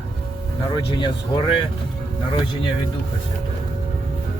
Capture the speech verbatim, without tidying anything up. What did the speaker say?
Народження згори, народження від Духа Святого.